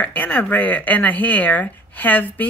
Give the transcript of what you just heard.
And a hare have been.